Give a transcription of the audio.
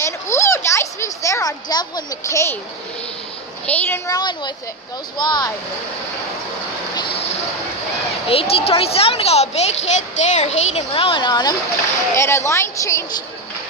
And ooh, nice moves there on Devlin McCabe. Hayden Rowan with it. Goes wide. 18:27 to go. A big hit there. Hayden Rowan on him. And a line change.